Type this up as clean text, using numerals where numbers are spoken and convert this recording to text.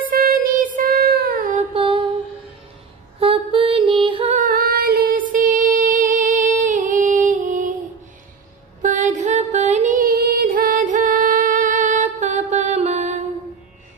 सा नि सा प अपने हाल से, प ध प नि ध ध प प म।